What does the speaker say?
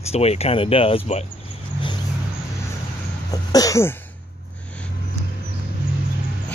The way it kind of does, but.